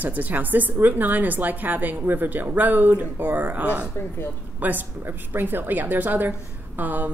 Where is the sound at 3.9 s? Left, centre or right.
Left.